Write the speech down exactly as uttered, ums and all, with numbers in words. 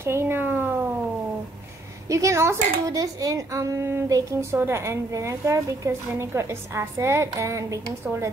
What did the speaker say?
Volcano. You can also do this in um baking soda and vinegar because vinegar is acid and baking soda.